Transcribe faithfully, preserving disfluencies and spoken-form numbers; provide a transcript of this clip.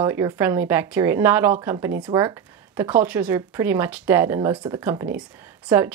Your friendly bacteria. Not all companies work. The cultures are pretty much dead in most of the companies. So.